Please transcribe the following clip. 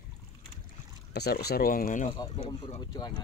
Pasaro-saro ang ano. Bukong puro butyo ka na.